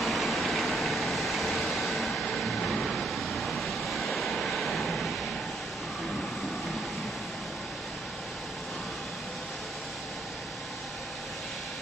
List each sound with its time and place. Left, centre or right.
0.0 s vehicle: centre